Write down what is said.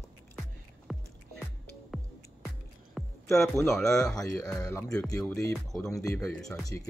即係咧，本來咧係諗住叫啲普通啲，譬如上次叫。